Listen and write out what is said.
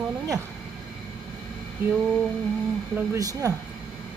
Ano niya, yung language niya.